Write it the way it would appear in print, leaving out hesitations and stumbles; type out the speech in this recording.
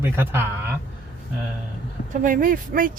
เป็นคาถา ทำไมไม่